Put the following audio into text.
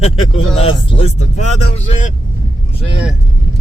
У нас листопада вже. Вже.